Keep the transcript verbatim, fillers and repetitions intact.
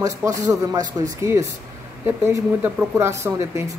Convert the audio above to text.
Mas posso resolver mais coisas que isso? Depende muito da procuração, depende.